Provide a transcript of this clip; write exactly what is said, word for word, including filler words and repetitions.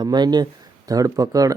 સામાન્ય ધરપકડ.